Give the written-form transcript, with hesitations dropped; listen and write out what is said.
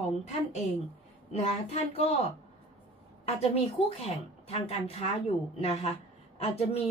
ของท่านเองนะท่านก็ อาจจะมีคู่แข่งทางการค้าอยู่นะคะอาจจะมี